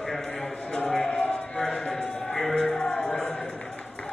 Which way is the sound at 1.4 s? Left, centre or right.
Left.